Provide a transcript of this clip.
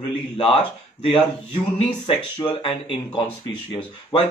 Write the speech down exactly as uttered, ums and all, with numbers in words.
Large, they are unisexual and inconspicuous. Why?